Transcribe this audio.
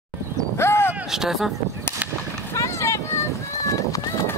Steffen.